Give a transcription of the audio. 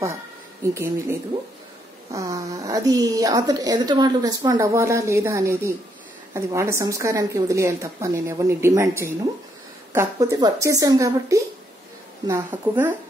ఇంకేమీ లేదు. అది ఎదుటి వాళ్ళు రెస్పాండ్ అవ్వాలా లేదా అనేది అది వాళ్ళ సంస్కారానికి వదిలేయాలి తప్ప నేను ఎవరిని డిమాండ్ చేయను. కాకపోతే వర్క్ చేశాను కాబట్టి నా హక్కుగా.